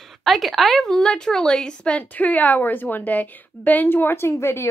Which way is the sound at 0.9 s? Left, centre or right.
Centre.